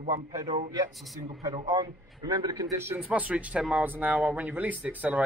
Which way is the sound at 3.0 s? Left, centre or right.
Right.